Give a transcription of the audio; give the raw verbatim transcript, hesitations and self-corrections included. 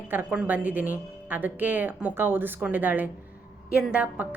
ಕರ್ಕೊಂಡು ಬಂದಿದ್ದೀನಿ, ಅದಕ್ಕೆ ಮುಖ ಊದಿಸ್ಕೊಂಡಿದ್ದಾಳೆ ಎಂದ ಪಕ್ಕ.